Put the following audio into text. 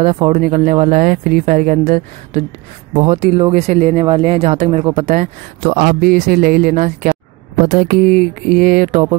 ज़्यादा फॉरवर्ड निकलने वाला है फ्री फायर के अंदर, तो बहुत ही लोग इसे लेने वाले हैं जहाँ तक मेरे को पता है। तो आप भी इसे ले ही लेना। क्या पता है कि ये टॉपअप।